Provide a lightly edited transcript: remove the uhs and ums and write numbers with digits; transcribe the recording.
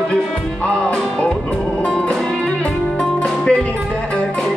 Ah onu belinde erkek.